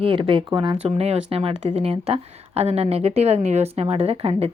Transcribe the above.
ಇರಬೇಕು, ನಾನು ಸುಮ್ಮನೆ ಯೋಚನೆ ಮಾಡ್ತಿದ್ದೀನಿ ಅಂತ ಅದನ್ನು ನೆಗೆಟಿವ್ ಆಗಿ ನೀವು ಯೋಚನೆ ಮಾಡಿದ್ರೆ ಖಂಡಿತ.